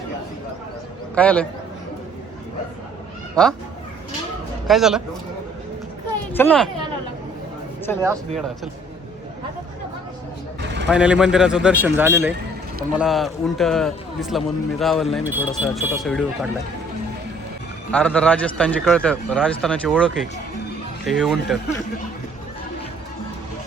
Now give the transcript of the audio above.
काय आलं? हा, काय झालं? चल ना, चल, असू दे येडा, चल. फायनली मंदिराचं दर्शन झालेलं आहे, पण मला उंट दिसला म्हणून मी रावल नाही. मी थोडासा छोटासा व्हिडिओ काढलाय. अर्धा राजस्थान जे कळतं, राजस्थानाची ओळख आहे ते हे उंट.